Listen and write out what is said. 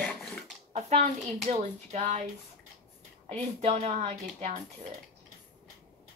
I found a village, guys. I just don't know how to get down to it.